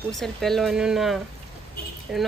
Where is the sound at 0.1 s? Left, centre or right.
Centre.